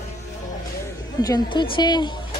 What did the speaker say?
Gentuțe.